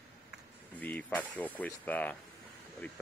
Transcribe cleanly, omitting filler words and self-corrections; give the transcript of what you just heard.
Vi faccio questa ripresa.